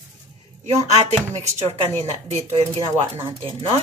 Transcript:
Yung ating mixture kanina dito, yung ginawa natin, no?